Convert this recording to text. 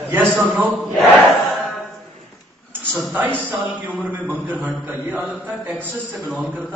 Yes or no? 27 साल की उम्र में बंकर हंट का ये आलम था। टेक्सास से बिलोंग करता।